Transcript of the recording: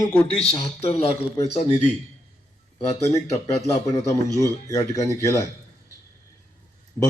कोटी 76 लाख रुपयाचा निधी प्राथमिक टप्प्यातला आपण आता मंजूर या ठिकाणी केला आहे.